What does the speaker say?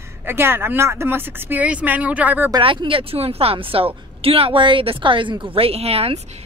Again, I'm not the most experienced manual driver, but I can get to and from, so do not worry, this car is in great hands.